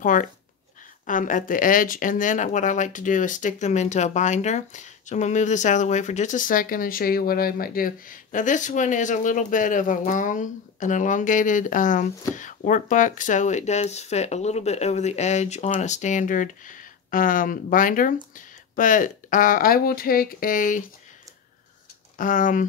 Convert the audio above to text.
part at the edge. And then what I like to do is stick them into a binder. So I'm going to move this out of the way for just a second and show you what I might do. Now this one is a little bit of an elongated workbook, so it does fit a little bit over the edge on a standard binder. But I will take a